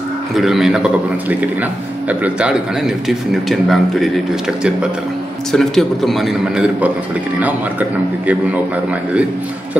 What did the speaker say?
இந்த வீடியோ நம்ம என்ன பார்க்க போகிறோம்னு சொல்லி கேட்டிங்கன்னா, April 3க்கான Nifty and bank relative structure பார்த்தலாம். ஸோ நிஃப்டியை பொறுத்த மாதிரி நம்ம என்ன எதிர்பார்த்தோம் சொல்லி கேட்டிங்கன்னா, மார்க்கெட் நமக்கு கேபிள் ஓப்பன் ஆகிற மாதிரி இருந்தது. ஸோ